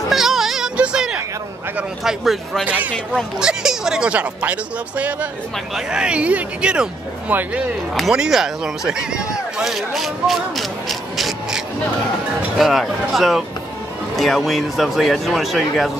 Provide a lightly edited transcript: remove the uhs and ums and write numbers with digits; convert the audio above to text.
Oh, I'm just saying that. I got on tight bridges right now. I can't rumble. What they going to try to fight us? I'm saying that? It's like, hey, you can get him. I'm like, hey. I'm one of you guys. That's what I'm saying. Like, hey, no one him though. All right, so yeah, wings and stuff. So yeah, I just want to show you guys what's